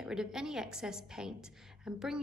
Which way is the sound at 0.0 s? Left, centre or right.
Centre.